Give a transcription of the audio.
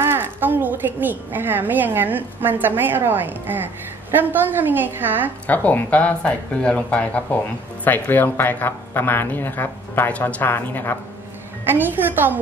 ต้องรู้เทคนิคนะคะไม่อย่างนั้นมันจะไม่อร่อย เริ่มต้นทำยังไงคะ ครับผมก็ใส่เกลือลงไปครับผมใส่เกลือลงไปครับประมาณนี้นะครับปลายช้อนชานี่นะครับ อันนี้คือต่อหมู